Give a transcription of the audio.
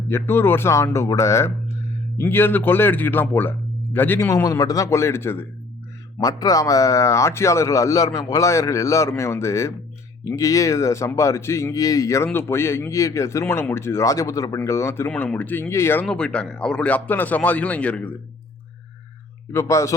800 வருஷம் ஆண்டும் கூட இங்கேருந்து கொள்ளையடிச்சுக்கிட்டுலாம் போகல. கஜினி முகமது மட்டும்தான் கொள்ளையடிச்சது. மற்ற ஆட்சியாளர்கள் எல்லாருமே, முகலாயர்கள் எல்லாருமே வந்து இங்கேயே இதை சம்பாரித்து இங்கேயே இறந்து போய் இங்கேயே திருமணம் முடிச்சு, ராஜபுத்திர பெண்கள்லாம் திருமணம் முடிச்சு இங்கேயே இறந்து போயிட்டாங்க. அவர்களுடைய அத்தனை சமாதிகளும் இங்கே இருக்குது. இப்போ.